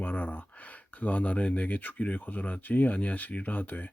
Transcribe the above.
말하라. 그가 나를 네게 주기를 거절하지 아니하시리라 하되.